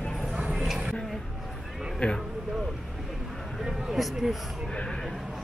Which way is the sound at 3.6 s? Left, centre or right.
Centre.